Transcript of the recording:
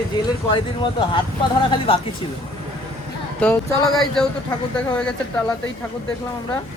জেলের কয়েদির মতো হাত পা ধরা খালি বাকি ছিল। তো চলো গাইস, যেহেতু ঠাকুর দেখা হয়ে গেছে, টালাতেই ঠাকুর দেখলাম আমরা।